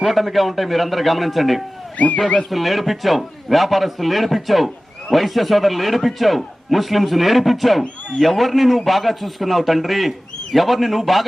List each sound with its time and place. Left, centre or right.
0.0 s a man's voice: centre
2.0 s speech: left
2.5 s a man's voice: centre